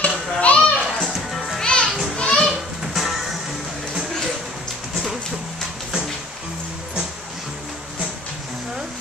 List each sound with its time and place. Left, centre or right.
0.0 s children playing: left
1.1 s music: centre
1.6 s children playing: left
2.8 s music: centre